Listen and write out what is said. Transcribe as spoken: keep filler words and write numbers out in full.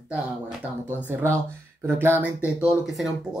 Estaba, bueno, estábamos todos encerrados, pero claramente todo lo que sería un poco